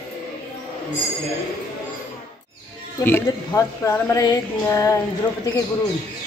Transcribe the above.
ये मंदिर बहुत पुराना, मतलब ये द्रौपदी के गुरु।